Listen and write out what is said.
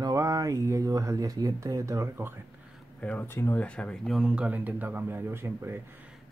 No va y ellos al día siguiente te lo recogen. Pero los chinos ya sabéis, yo nunca lo he intentado cambiar, yo siempre.